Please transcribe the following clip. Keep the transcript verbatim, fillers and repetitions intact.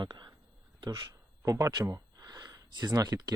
Тож, побачимо. Всі знахідки.